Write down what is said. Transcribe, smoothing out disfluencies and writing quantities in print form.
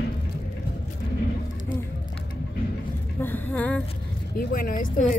Ajá. Y bueno, esto es.